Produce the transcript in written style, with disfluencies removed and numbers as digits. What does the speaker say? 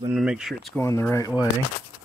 Let me make sure it's going the right way.